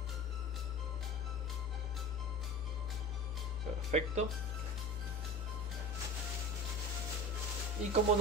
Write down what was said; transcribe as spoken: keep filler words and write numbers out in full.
Perfecto. Y como no